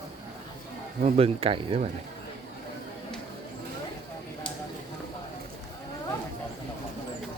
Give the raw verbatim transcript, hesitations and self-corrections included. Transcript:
มาเบิ่งไก่ด้วยบัดนี้